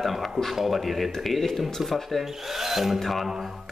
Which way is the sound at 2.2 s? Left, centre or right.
Centre.